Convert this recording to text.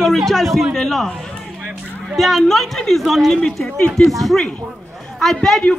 To rejoice in the Lord. The anointing is unlimited. It is free. I beg you.